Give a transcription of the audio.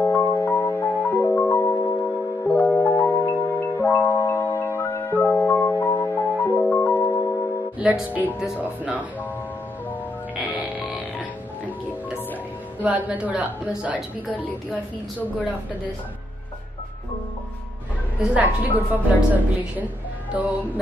Let's take this off now and keep this side. बाद में थोड़ा मसाज भी कर लेती हूँ। I feel so good after this. This is actually good for blood circulation. तो।